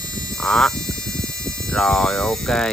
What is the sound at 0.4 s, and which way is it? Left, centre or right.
Speech, centre.